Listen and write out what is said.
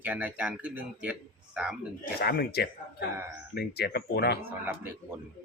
แกนอาจารย์คือ 17317 317 17นะปูเนาะ สำหรับเลขบน